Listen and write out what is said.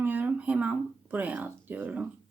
Hemen buraya atlıyorum.